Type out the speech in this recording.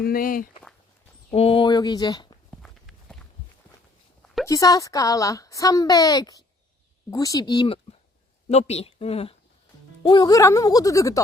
있네. 오, 여기 이제 지사스칼라 392 높이. 응. 오, 여기 라면 먹어도 되겠다.